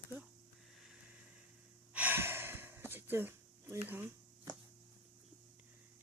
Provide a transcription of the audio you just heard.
어쨌든 이상.